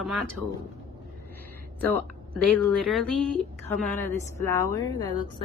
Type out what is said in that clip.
Tomato. So they literally come out of this flower that looks